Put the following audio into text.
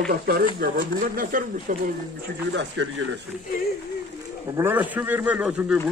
Yoldaşları da var. Bunlar nətər Mustafa ki, gedib əsgərlik eləsin? Bunlara su vermək lazımdır.